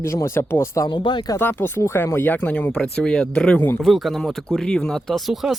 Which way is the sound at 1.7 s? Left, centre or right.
Left.